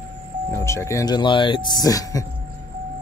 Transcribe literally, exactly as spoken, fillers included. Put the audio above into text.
No check engine lights.